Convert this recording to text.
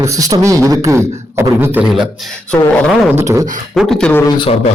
சிஸ்டமே எதுக்கு அப்படின்னு தெரியல. ஸோ அதனால வந்துட்டு போட்டித் தேர்வுகளின் சார்பாக.